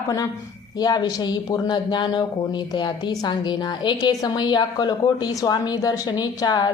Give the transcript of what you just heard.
आपण याविषयी पूर्ण ज्ञान कोणी तयाती सांगेना. एके समयी अक्कलकोटी स्वामी दर्शनेच्या.